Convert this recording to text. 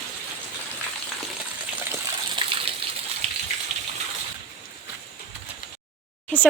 हे.